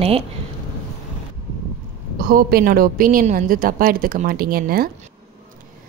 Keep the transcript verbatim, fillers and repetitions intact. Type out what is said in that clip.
Hope என்னோடய opinion வந்து தப்பாக எடுத்துக்க மாட்டீங்கன்னு.